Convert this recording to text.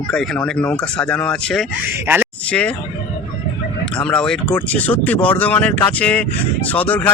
এখানে অনেক নৌকা সাজানো আছে। আমরা ওয়েট করছি। সত্যি বর্ধমানের কাছে সদরঘাট।